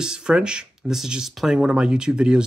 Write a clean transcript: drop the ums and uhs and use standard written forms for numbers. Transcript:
French, and this is just playing one of my YouTube videos.